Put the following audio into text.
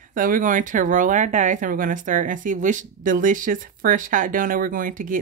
So we're going to roll our dice and we're going to start and see which delicious fresh hot donut we're going to get.